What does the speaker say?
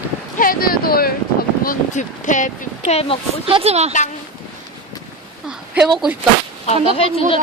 테드돌 전문 뷔페 먹고 싶다. 하지 마. 회 먹고 싶다. 아, 나 회 진짜.